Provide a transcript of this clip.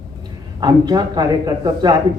आमच्या कार्यकर्त्याचा आम्ही.